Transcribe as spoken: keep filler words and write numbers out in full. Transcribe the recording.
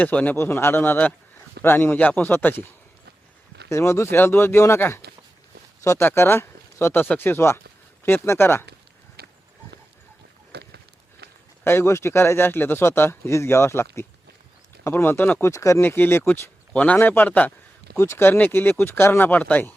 होण्यापासून अडवणारा प्राणी म्हणजे आपण स्वतःची. त्याच्यामुळे दुसऱ्याला दोष देऊ नका. स्वतः करा, स्वतः सक्सेस व्हा, प्रयत्न करा. काही गोष्टी करायच्या असल्या तर स्वतः झीज घ्यावाच लागते. आपण म्हणतो ना, कुछ करने के लिए कुछ खोना नहीं पड़ता, कुछ करने के लिए कुछ करना पड़ता है.